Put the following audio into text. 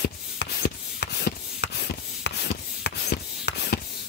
(no speech)